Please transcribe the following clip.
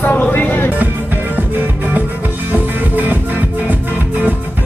Мотині.